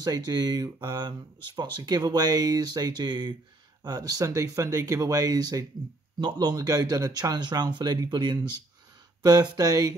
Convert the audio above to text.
They do sponsor giveaways. They do the Sunday Funday giveaways. They not long ago done a challenge round for Lady Bullion's birthday.